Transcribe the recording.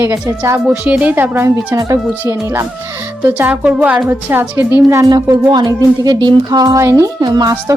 গেছে, চা বসিয়ে দিই, তারপর আমি বিছানাটা গুছিয়ে নিলাম। তো চা করব, আর হচ্ছে আজকে ডিম রান্না করব। অনেকদিন থেকে ডিম খাওয়া হয়নি, মাছ তো।